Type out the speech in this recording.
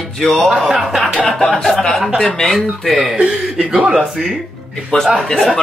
Yo, pero constantemente. ¿Y cómo lo así? Pues porque